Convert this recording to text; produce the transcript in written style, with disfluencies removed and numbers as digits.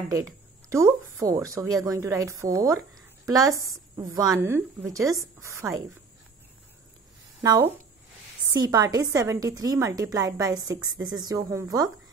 Added to 4. So we are going to write 4 plus 1, which is 5. Now C part is 73 multiplied by 6. This is your homework.